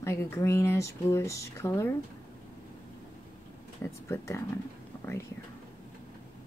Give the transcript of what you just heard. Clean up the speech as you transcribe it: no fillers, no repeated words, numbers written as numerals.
Like a greenish, bluish color. Let's put that one right here.